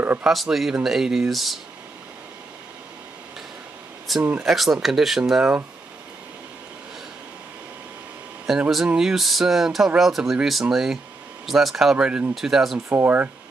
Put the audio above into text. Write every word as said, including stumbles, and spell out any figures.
Or possibly even the eighties. It's in excellent condition though. And it was in use uh, until relatively recently. It was last calibrated in two thousand four.